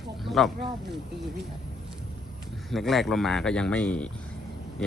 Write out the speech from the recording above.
รอบ รอบ1 ปีนี่ แรกๆเรามาก็ยังไม่